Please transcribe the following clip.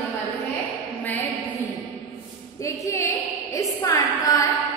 वाले हैं मैं भी। देखिए, इस पाठ का।